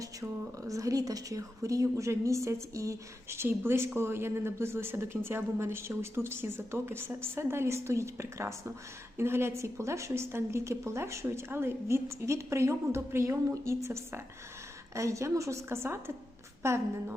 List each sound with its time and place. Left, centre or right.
0.0 s a woman's voice: right